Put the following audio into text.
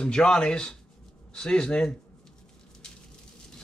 Some Johnny's seasoning.